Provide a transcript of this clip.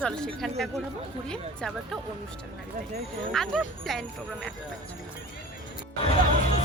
চলো সেখানটা ঘোরাবো, ঘুরিয়ে যাবো একটা অনুষ্ঠান বাড়িতে। আজকে প্ল্যান প্রোগ্রাম একটা।